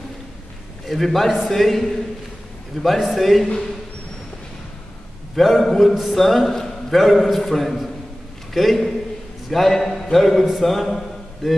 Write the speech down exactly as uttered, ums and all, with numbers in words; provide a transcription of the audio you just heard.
Everybody say, everybody say, very good son, very good friend. Okay? This guy, very good son.